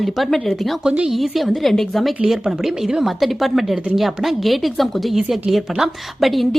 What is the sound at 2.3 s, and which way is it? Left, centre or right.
A woman's voice, centre.